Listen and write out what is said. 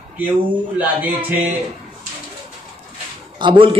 કેવું લાગે છે? આ બોલ.